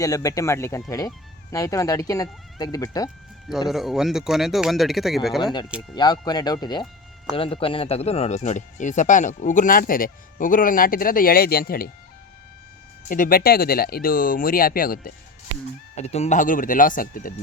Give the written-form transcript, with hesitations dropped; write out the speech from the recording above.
ಎಲ್ಲ ಬೆಟ್ಟೆ ಮಾಡ್ಲಿಕ್ಕೆ ಅಂತ ಹೇಳಿ ನಾವು ಈ ಥರ ಒಂದು ಅಡಿಕೆನ ತೆಗೆದುಬಿಟ್ಟು ಯಾವ್ದಾದ್ರು ಒಂದು ಕೊನೆದು ಒಂದು ಅಡಿಕೆ ತೆಗಿಬೇಕಲ್ಲ? ಒಂದು ಅಡಿಕೆ ಯಾವ ಕೊನೆ ಡೌಟ್ ಇದೆ ಅದರೊಂದು ಕೊನೆನ ತೆಗೆದು ನೋಡ್ಬೇಕು. ನೋಡಿ, ಇದು ಸ್ವಲ್ಪ ಉಗುರು ನಾಟ್ತಾ ಇದೆ. ಉಗುರೊಳಗೆ ನಾಟಿದ್ರೆ ಅದು ಎಳೆ ಇದೆ ಅಂತ ಹೇಳಿ. ಇದು ಬೆಟ್ಟೆ ಆಗೋದಿಲ್ಲ, ಇದು ಮುರಿ ಆಪಿ ಆಗುತ್ತೆ. ಅದು ತುಂಬ ಹಗುರು ಬರುತ್ತೆ, ಲಾಸ್ ಆಗ್ತದೆ ಅದು.